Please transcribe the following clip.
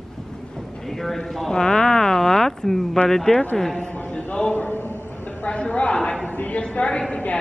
Bigger and taller. Wow, that's what a difference. Pushes over. Put the pressure on. I can see you're starting to get.